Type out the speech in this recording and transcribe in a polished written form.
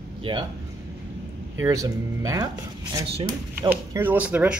Yeah. Here's a map, I assume. Oh, here's a list of the restaurants.